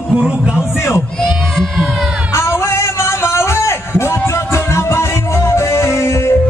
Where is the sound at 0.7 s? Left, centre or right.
Left.